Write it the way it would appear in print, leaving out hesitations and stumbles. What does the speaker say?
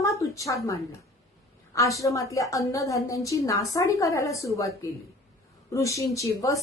उच्छाद मांडला. आश्रमातल्या अन्नधान्यांची नासाडी करायला सुरुवात केली. ऋषींची.